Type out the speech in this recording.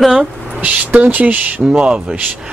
Estantes novas.